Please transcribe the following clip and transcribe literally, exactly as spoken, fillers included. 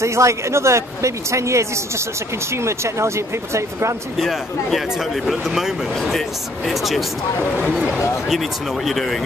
It's like another maybe ten years, this is just such a consumer technology that people take for granted. Yeah, yeah, totally. But at the moment, it's, it's just, you need to know what you're doing.